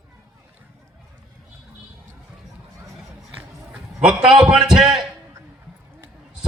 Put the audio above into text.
વક્તાઓ પણ છે.